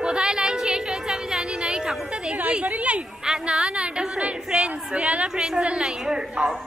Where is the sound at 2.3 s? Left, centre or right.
Right.